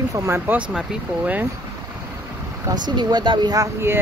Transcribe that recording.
For my bus, my people, eh? You can see the weather we have here.